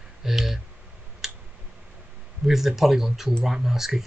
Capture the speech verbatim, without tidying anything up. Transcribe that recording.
Uh, with the polygon tool, right mouse click.